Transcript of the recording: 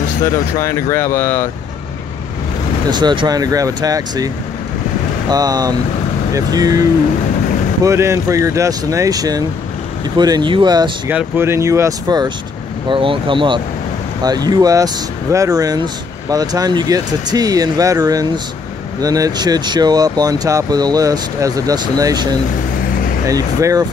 Instead of trying to grab a taxi. If you put in for your destination, you put in US, you got to put in US first or it won't come up. US Veterans, by the time you get to T in Veterans, then it should show up on top of the list as a destination, and you can verify.